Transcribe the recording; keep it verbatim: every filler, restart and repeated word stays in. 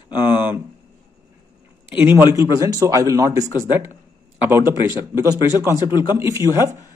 uh, any molecule present. So I will not discuss that about the pressure, because pressure concept will come if you have.